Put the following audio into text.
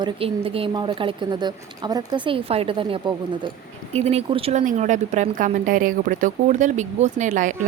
അവരൊക്കെ എന്ത് ഗെയിമാണ് അവിടെ കളിക്കുന്നത്? അവരൊക്കെ സേഫായിട്ട് തന്നെയാണ് പോകുന്നത്. ഇതിനെക്കുറിച്ചുള്ള നിങ്ങളുടെ അഭിപ്രായം കമൻറ്റായി രേഖപ്പെടുത്തുക. കൂടുതൽ ബിഗ് ബോസിനെ.